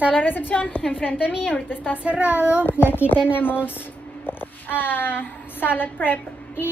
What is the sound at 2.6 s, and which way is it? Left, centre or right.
A woman's voice, left.